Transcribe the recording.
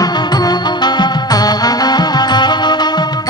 (no speech)